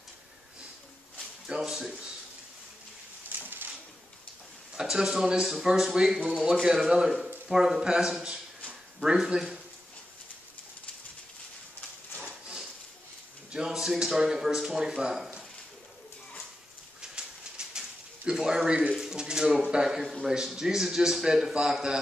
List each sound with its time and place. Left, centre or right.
1.6 s speech: centre
3.3 s a sound: right
4.7 s a man's voice: centre
13.5 s a man's voice: centre
17.0 s pigeon: centre
19.6 s a man's voice: centre